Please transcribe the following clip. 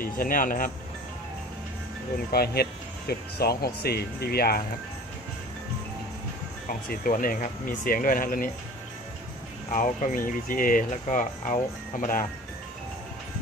4 Channel นะครับ รุ่นก็ H.264 DVR ครับ กล่อง4ตัวนั่นเองครับ มีเสียงด้วยนะครับรุ่นนี้ เอาก็มี VGA แล้วก็เอาธรรมดา